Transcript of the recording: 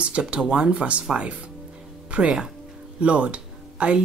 Chapter 1 verse 5. Prayer. Lord, I